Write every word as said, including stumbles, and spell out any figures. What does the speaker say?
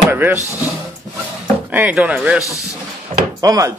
Like this. Ain't done like this. Pas mal.